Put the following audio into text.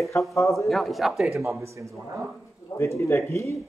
Kampfphase. Ja, ich update mal ein bisschen so, ne? Mit Energie.